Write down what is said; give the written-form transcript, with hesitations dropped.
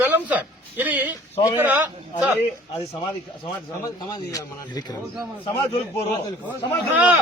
వెళ్ళం సార్. ఇది ఇక్కడ సార్. అది సమాధి సమాధి సమాధి జోలికి పోరు. సమాధి.